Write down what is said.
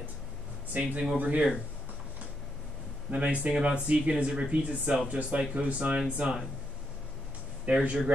Same thing over here. The nice thing about secant is it repeats itself just like cosine and sine. There's your graph.